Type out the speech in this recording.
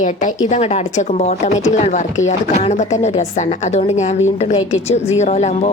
ചെയ്യട്ടെ. ഇതങ്ങോട്ട് അടച്ചേക്കുമ്പോൾ ഓട്ടോമാറ്റിക്കലാണ് വർക്ക് ചെയ്യുക. അത് കാണുമ്പോൾ തന്നെ ഒരു രസമാണ്. അതുകൊണ്ട് ഞാൻ വീണ്ടും കയറ്റി വെച്ചു. സീറോയിലാകുമ്പോൾ.